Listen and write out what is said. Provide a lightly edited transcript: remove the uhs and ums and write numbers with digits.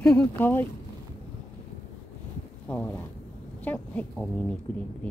かわいい。ほらちゃん、はい、お耳くりくり。